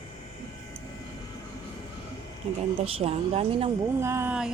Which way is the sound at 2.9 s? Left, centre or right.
Right.